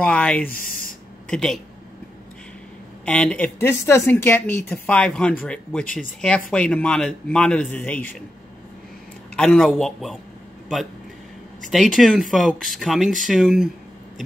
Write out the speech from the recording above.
Prize to date. And if this doesn't get me to 500, which is halfway to monetization, I don't know what will. But stay tuned, folks. Coming soon. The